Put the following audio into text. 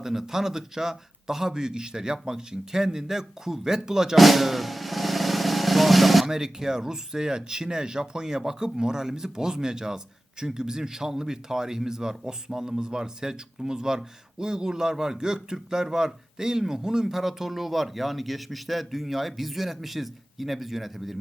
Adını tanıdıkça daha büyük işler yapmak için kendinde kuvvet bulacaktır. Şu anda Amerika'ya, Rusya'ya, Çin'e, Japonya'ya bakıp moralimizi bozmayacağız. Çünkü bizim şanlı bir tarihimiz var. Osmanlımız var, Selçuklumuz var, Uygurlar var, Göktürkler var. Değil mi? Hun İmparatorluğu var. Yani geçmişte dünyayı biz yönetmişiz. Yine biz yönetebilir.